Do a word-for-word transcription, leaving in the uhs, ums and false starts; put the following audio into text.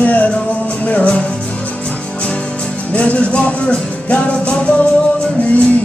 Head on the mirror. Missus Walker got a bump on her knee.